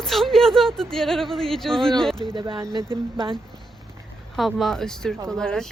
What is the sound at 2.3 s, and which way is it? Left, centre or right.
Speech, centre.